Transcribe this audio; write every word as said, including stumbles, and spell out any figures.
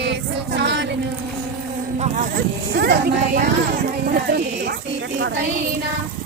యేసు చాలును. ఏ సమయమైనా, ఏ స్థితికైనా.